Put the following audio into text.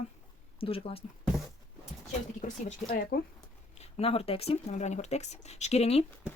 Дуже класні. Ще ось такі кросівочки Еко. На гортексі, на мембрані Гортекс. Шкіряні.